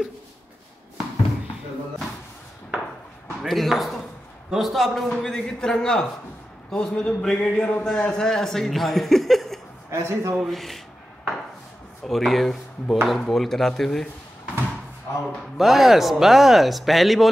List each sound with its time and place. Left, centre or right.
3.4 s a man's voice: centre
9.8 s a man's voice: right
10.3 s a man's voice: centre
12.0 s a man's voice: centre
15.1 s a man's voice: left
15.5 s a man's voice: centre